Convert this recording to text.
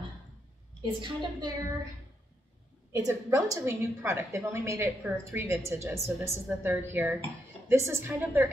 Is kind of their, it's a relatively new product. They've only made it for 3 vintages, so this is the third here. This is kind of their